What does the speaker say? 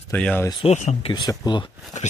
Стояли сосенки, все було.